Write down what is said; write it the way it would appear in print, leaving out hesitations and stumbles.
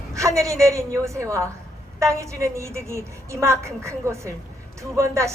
하늘이 내린 요새와 땅이 주는 이득이 이만큼 큰 곳을 두 번 다시.